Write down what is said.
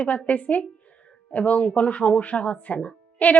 পারতেছি এবং কোনো সমস্যা হচ্ছে না।